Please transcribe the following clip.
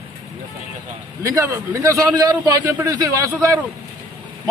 లింగస్వామి గారు, మాజీ ఎంపీటీసీ వాసు గారు.